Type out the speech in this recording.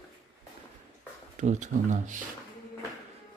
Тут у нас.